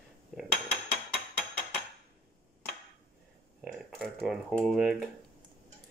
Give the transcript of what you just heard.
And crack one whole egg.